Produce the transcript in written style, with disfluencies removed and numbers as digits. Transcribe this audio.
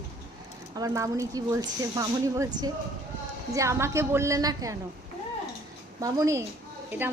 আমার মামুনি কি বলছে? মামুনি বলছে যে আমাকে বললে না কেন? মামুনি, এটা।